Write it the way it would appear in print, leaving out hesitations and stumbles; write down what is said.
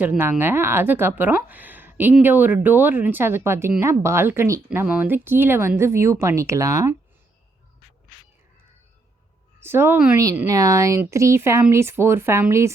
வச்சுருந்தாங்க. அதுக்கப்புறம் இங்கே ஒரு டோர் இருந்துச்சு. அதுக்கு பார்த்திங்கன்னா பால்கனி, நம்ம வந்து கீழே வந்து வியூ பண்ணிக்கலாம். So 3 families, 4 families.